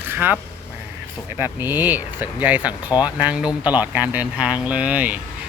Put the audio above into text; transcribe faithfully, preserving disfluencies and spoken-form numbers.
ครับ สวยแบบนี้เสริมใยสังเคราะห์นั่งนุ่มตลอดการเดินทางเลย